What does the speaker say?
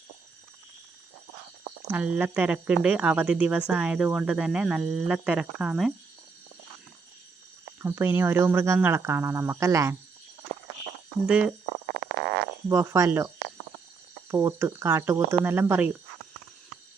നല്ല തിരക്കുണ്ട്. അവധി ദിവസം ആയതുകൊണ്ട് തന്നെ നല്ല തിരക്കാണ്. അപ്പോൾ ഇനി ഓരോ മൃഗങ്ങളെ കാണാം നമുക്കല്ലേ. ഇത് ബൊഫല്ലോ, പോത്ത്, കാട്ടുപോത്ത് എന്നെല്ലാം പറയും.